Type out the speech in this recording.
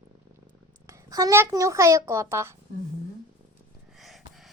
Хом'як нюхає кота. Угу.